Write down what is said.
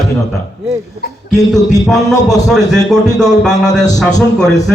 স্বাধীনতা। কিন্তু 53 বছরে যে কটি দল বাংলাদেশ শাসন করেছে।